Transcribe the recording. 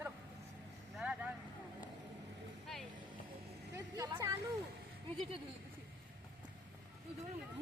চালু। নিজেটা।